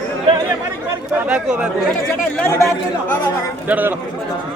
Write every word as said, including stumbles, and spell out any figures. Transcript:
ചേട്ടാ, ചേട്ടാ.